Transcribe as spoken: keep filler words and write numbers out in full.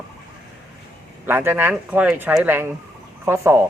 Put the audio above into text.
หลังจากนั้นค่อยใช้แรงข้อศอก